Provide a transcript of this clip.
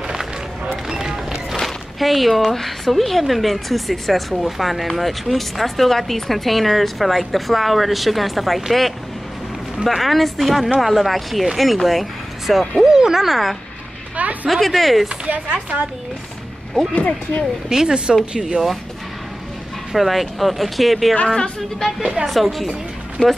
Hey y'all, so we haven't been too successful with finding much. I still got these containers for like the flour, the sugar and stuff like that. But honestly, y'all know I love IKEA anyway. So, ooh, Nana, look at this. Yes, I saw these. Ooh. These are cute. These are so cute, y'all. For like a kid bedroom. I saw something back there that so cute. What's